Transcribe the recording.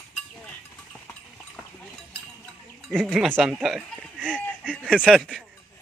Mas Santo. Mas Santo.